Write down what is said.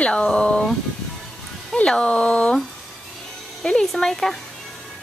Hello. Hello. Hello, Maika.